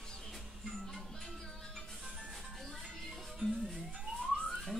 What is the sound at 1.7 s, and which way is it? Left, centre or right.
Music, centre.